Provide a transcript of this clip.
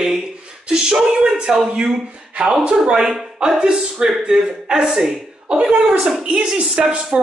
To show you and tell you how to write a descriptive essay. I'll be going over some easy steps for